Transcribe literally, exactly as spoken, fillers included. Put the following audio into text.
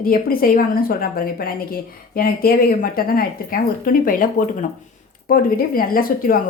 இது எப்படி செய்வாங்கன்னு சொல்கிறேன் பாருங்கள். இப்போ நான் இன்றைக்கி எனக்கு தேவைகள் மட்டும் தான் நான் எடுத்திருக்கேன். ஒரு துணி பையில் போட்டுக்கணும். போட்டுக்கிட்டு இப்படி நல்லா சுற்றிடுவாங்க.